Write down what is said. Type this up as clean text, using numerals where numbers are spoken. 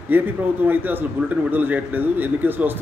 AP ప్రభుత్వం అయితే అసలు బులెటిన్ విడుదల చేయట్లేదు. ఎన్ని కేసులు వస్తున్నాయి?